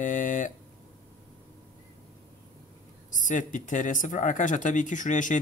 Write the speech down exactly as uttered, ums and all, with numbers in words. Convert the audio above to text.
Set bit T R sıfır. Arkadaşlar, tabii ki şuraya şey.